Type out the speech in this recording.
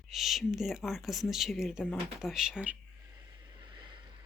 Şimdi arkasını çevirdim arkadaşlar.